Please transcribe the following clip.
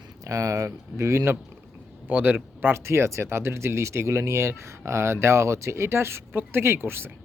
বিভিন্ন পদের প্রার্থী আছে তাদের যে লিস্ট এগুলো নিয়ে দেওয়া হচ্ছে, এটা প্রত্যেকেই করছে।